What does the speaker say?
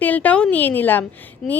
তেলটাও নিয়ে নিলাম। নিয়ে।